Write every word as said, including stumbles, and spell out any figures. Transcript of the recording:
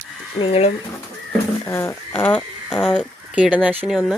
നിങ്ങളും ആ കീടനാശിനി ഒന്ന്.